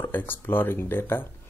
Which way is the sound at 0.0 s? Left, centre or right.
Left.